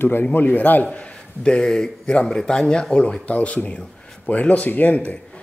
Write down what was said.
Liberal de Gran Bretaña o los Estados Unidos? Pues es lo siguiente.